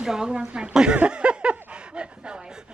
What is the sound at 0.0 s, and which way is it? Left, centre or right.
Speech, centre.